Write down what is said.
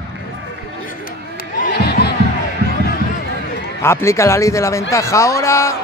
Aplica la ley de la ventaja ahora.